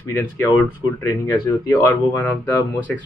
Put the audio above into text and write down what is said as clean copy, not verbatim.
Experience किया old school training कैसे होती है, और वो one of the most.